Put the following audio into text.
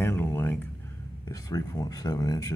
Handle length is 3.7 inches.